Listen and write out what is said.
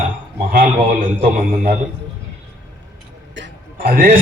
మహానుభావులు ఎంతోమంది ఉన్నారు. అదే.